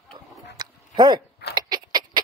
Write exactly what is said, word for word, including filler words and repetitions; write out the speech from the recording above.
Hey.